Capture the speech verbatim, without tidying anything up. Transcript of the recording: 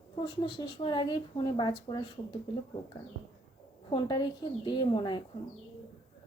প্রশ্ন শেষ হওয়ার আগেই ফোনে বাজ পড়ার শব্দ পেল প্রজ্ঞা। ফোনটা রেখে দে মোনা এখন।